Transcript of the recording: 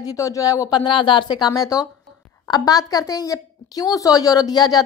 जी, तो जो है वो 15,000 से कम है। तो अब बात करते हैं ये क्यों 100 यूरो दिया जाता।